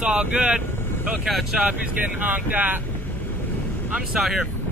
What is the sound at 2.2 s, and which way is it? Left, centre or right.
Speech, right.